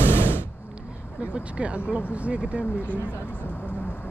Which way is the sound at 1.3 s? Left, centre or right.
Right.